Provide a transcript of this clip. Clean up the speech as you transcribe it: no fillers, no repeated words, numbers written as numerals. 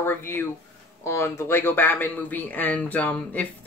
Review on the Lego Batman movie, and if